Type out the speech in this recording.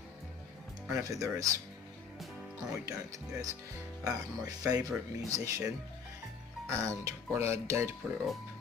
I don't think there is. I don't think there is. My favourite musician, and what a day to put it up.